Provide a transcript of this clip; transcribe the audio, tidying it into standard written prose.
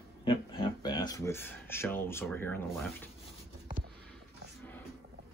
Yep, half bath with shelves over here on the left.